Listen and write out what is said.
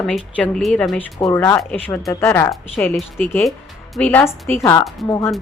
रमेश जंगली, रमेश कोरडा, यशवंत तराळ, शैलेश तिघे, विलास तिघा, मोहन.